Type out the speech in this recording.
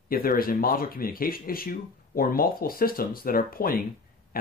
If there is a module communication issue or multiple systems that are pointing